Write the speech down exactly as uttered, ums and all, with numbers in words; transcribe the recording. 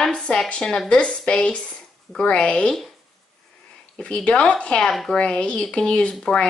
Section of this space gray. If you don't have gray, you can use brown.